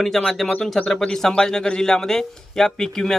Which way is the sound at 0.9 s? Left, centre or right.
Centre.